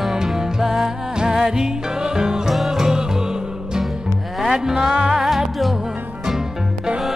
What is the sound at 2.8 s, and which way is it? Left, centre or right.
Music, centre.